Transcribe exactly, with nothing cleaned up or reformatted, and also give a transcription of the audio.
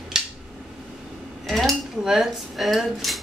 And let's add